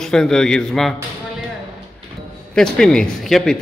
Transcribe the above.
Πώς φαίνεται το γύρισμα; Πολύ ωραίο. Δεσποινίς, για πείτε.